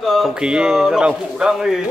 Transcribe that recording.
Không khí rất đông.